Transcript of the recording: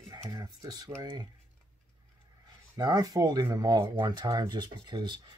In half this way. Now I'm folding them all at one time just because